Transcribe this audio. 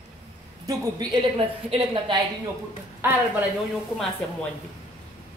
Dugub bi ëllëg la gaay di ñëw pour aaral bala ñoo ñëw commencé mooñ bi.